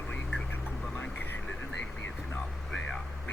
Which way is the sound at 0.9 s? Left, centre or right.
Left.